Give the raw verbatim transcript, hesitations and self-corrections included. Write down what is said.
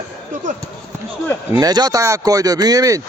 Necat ayak koydu. Bünyamin.